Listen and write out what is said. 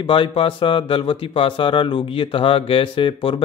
بائی پاس ءَ دلوتی پاسار ءَ لوگی ءِ تہا گیس ءِ پر۔